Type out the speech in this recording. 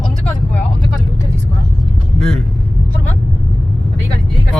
언제까지 그거야? 언제까지 우리 호텔에 있을 거야? 내일. 하루만? 아, 내일까지.